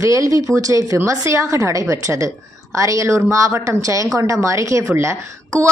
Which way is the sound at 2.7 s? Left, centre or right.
Right.